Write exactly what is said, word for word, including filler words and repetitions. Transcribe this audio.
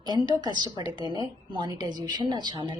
ఎంతో కష్టపడితేనే మానిటైజేషన్ నా ఛానల్.